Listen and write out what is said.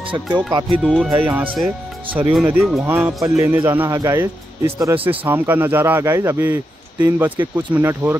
सकते हो काफ़ी दूर है यहाँ से सरयू नदी, वहाँ पर लेने जाना है गाइस। इस तरह से शाम का नज़ारा है गाइस। अभी 3 बज के कुछ मिनट हो।